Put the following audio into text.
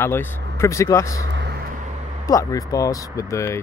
Alloys, privacy glass, black roof bars with the